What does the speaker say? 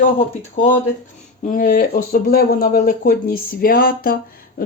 Підходить, особливо на великодні свята.